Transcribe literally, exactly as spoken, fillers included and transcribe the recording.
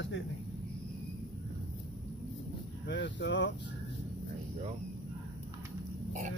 Didn't he? Messed up. There you go.